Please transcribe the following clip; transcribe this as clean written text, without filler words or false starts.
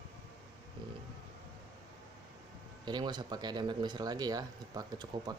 Jadi nggak usah pakai damage mixer lagi ya, cukup pakai.